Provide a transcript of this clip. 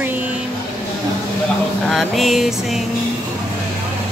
Amazing.